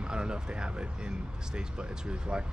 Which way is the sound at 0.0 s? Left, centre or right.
Right.